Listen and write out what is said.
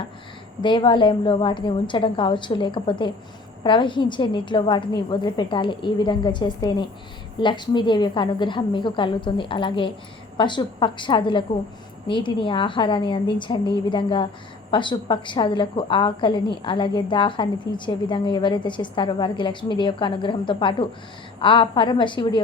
దేవాలయంలో వాటిని ఉంచడం కావచ్చు, లేకపోతే ప్రవహించే నీటిలో వాటిని వదిలిపెట్టాలి. ఈ విధంగా చేస్తేనే లక్ష్మీదేవి యొక్క అనుగ్రహం మీకు కలుగుతుంది. అలాగే పశు పక్షాదులకు నీటిని, ఆహారాన్ని అందించండి. ఈ విధంగా పశు పక్షాదులకు ఆకలిని అలాగే దాహాన్ని తీర్చే విధంగా ఎవరైతే చేస్తారో వారికి లక్ష్మీదేవి యొక్క అనుగ్రహంతో పాటు ఆ పరమశివుడి.